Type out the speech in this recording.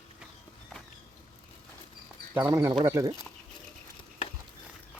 Cameraman నేను కూడా పెట్టలేదు.